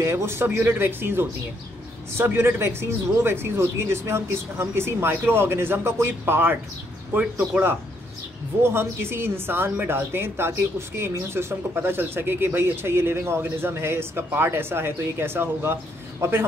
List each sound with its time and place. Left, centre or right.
0.0 s a woman's voice: right
8.6 s a woman's voice: right